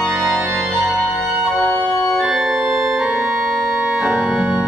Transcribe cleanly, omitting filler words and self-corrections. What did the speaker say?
(no speech)